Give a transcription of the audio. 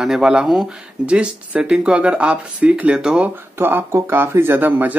वाला हूं, जिस सेटिंग को अगर आप सीख लेते हो तो आपको काफी ज्यादा मजा।